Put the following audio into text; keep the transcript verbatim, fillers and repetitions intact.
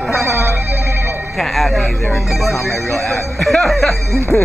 Can't at me either, because it's not my real at.